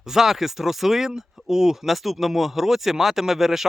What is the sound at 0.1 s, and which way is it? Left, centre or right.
Speech, centre.